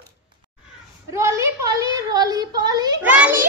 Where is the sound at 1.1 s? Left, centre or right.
Centre.